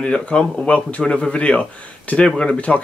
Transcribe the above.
.com and welcome to another video. Today we're going to be talking